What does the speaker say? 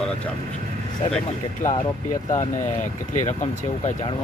ચાલુ છે. સાહેબ, એમાં કેટલા આરોપી હતા અને કેટલી રકમ છે એવું કાંઈ જાણવા?